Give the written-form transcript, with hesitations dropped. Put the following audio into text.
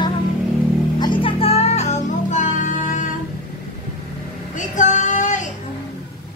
Alika ka! O, Mocha! Wikoy!